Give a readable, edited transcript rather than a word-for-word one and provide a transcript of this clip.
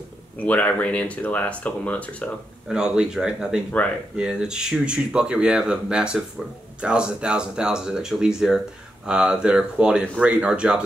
What I ran into the last couple months or so. And all the leads, right? I think. Right. Yeah, it's a huge, huge bucket. We have a massive thousands and thousands and thousands of extra leads there that are quality and great. And our job